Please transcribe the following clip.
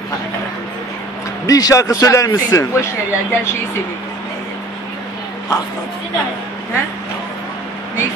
Bir şarkı söyler misin? Boş ver ya, gel şeyi söyleyeyim. He? Neyi?